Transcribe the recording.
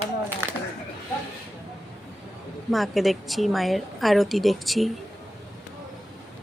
মাকে দেখছি, মায়ের আরতি দেখছি।